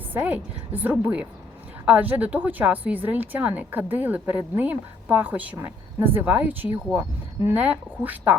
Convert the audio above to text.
Мойсей зробив. Адже до того часу ізраїльтяни кадили перед ним пахощами, називаючи його Нехуштаном.